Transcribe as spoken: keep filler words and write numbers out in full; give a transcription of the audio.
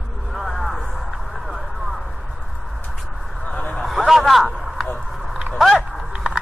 我告诉他，哎。